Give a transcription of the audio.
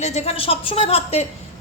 যেখানে সবসময় ভাবতে।